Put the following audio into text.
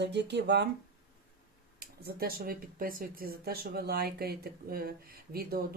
Завдяки вам за те, що ви підписуєтесь, за те, що ви лайкаєте відео.